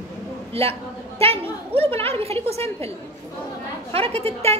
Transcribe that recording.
لا، تاني، قولوا بالعربي، خليكوا simple. حركة التاني.